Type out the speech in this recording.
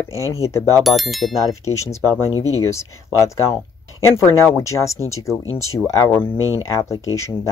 And hit the bell button to get notifications about my new videos. Let's go. And for now, we just need to go into our main application.